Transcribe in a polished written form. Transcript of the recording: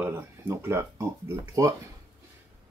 Voilà, donc là, 1, 2, 3.